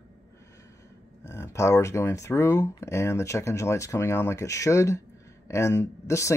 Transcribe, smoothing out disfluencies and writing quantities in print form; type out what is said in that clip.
Power's going through, and the check engine light's coming on like it should. And this thing